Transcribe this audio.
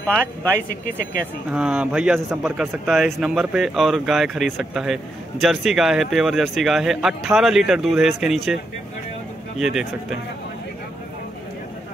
5 22 21 81। हाँ, भैया से संपर्क कर सकता है इस नंबर पे और गाय खरीद सकता है। जर्सी गाय है, पेवर जर्सी गाय है, 18 लीटर दूध है इसके नीचे, ये देख सकते हैं।